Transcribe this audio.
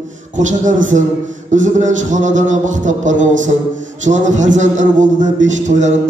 Qo'sha qarisin, o'zi bilan shu xonadonga baxt topib borgan bo'lsin. Shularni farzandlari bo'ldida beshik to'ylarida.